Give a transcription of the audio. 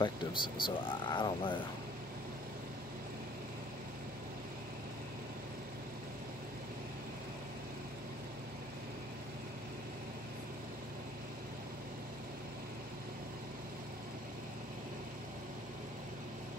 Effectives, so I don't know.